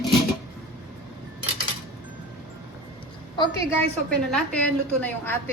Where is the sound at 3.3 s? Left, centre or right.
Centre.